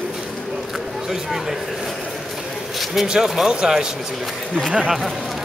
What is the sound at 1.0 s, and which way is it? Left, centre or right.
Speech, centre.